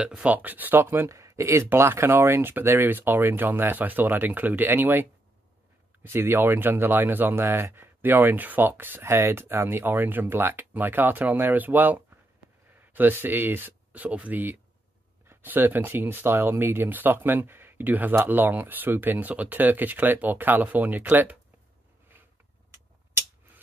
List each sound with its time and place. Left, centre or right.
0.0 s speech: centre
6.0 s speech: right